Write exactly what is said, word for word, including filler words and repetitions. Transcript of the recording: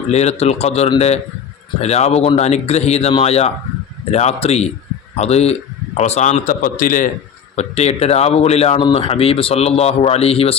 ലൈലത്തുൽ ഖദറിന്റെ രാവ് കൊണ്ട് അനുഗ്രഹീതമായ രാത്രി, അത് അവസാനത്തെ പത്തിലെ ഒറ്റയെട്ട് രാവുകളിലാണെന്ന് ഹബീബ് സല്ലല്ലാഹു അലൈഹി.